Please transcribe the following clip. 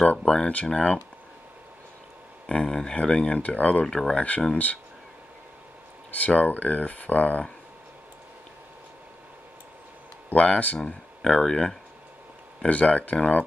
Start branching out and heading into other directions. So if Lassen area is acting up,